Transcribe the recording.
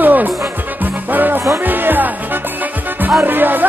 Para la familia Arriaga.